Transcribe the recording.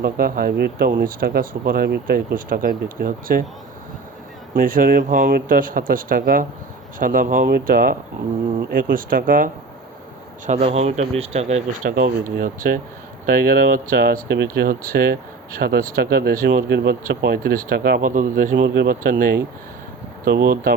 টাকা, হাইব্রিডটা 19 টাকা, সুপার হাইব্রিডটা 21 টাকায় বিক্রি হচ্ছে। মিশরীয় ফাউমিটা 27 টাকা, সাদা ফাউমিটা 21 টাকা, সাদা ফাউমিটা 20 টাকা, 21 টাকাও বিক্রি হচ্ছে। টাইগারের বাচ্চা আজকে বিক্রি হচ্ছে 27 টাকা, দেশি মুরগির বাচ্চা 35 টাকা। আপাতত দেশি মুরগির বাচ্চা নেই, তবুও দাম।